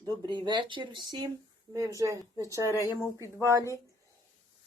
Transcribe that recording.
Добрий вечір всім. Ми вже вечеряємо в підвалі.